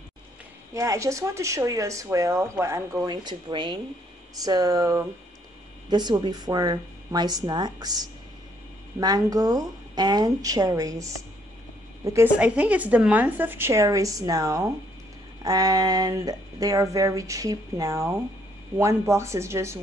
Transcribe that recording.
Yeah, I just want to show you as well what I'm going to bring. So this will be for my snacks. Mango and cherries, because I think it's the month of cherries now, and they are very cheap now. One box is just